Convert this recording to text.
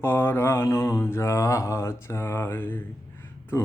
পরানো যাহা চায়।